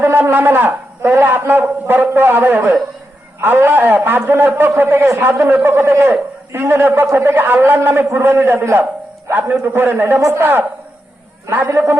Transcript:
পাঁচজনের নামে না, তাহলে আপনার বরত্ব আদায় হবে। আল্লাহ পাঁচজনের পক্ষ থেকে, সাতজনের পক্ষ থেকে, তিনজনের পক্ষ থেকে আল্লাহর নামে কুরবানিটা দিলাম, আপনি একটু পড়েন না, এটা মুস্তাহাব, না দিলে কোনো।